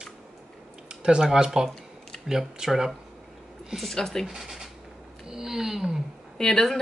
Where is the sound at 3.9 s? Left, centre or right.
Centre.